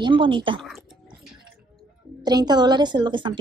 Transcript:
Bien bonita. $30 es lo que están pidiendo.